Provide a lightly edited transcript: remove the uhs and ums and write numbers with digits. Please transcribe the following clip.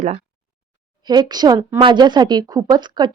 हे क्षण माझ्यासाठी खूपच कठीण.